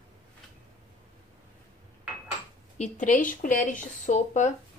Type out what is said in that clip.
E 3 colheres de sopa.